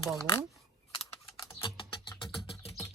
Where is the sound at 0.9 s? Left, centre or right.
Centre.